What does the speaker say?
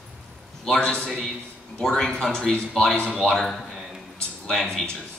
Largest cities, bordering countries, bodies of water, and land features.